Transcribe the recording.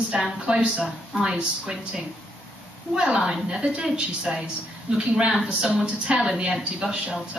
Down closer, eyes squinting. "Well, I never did," she says, looking round for someone to tell in the empty bus shelter.